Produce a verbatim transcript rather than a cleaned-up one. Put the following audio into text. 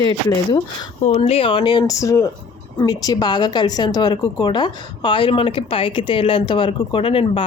చేయట్లేదు. Only onions మిర్చి బాగా కలిసేంత వరకు కూడా, ఆయిల్ మనకి పైకి తేలేంత వరకు కూడా నేను బాగా.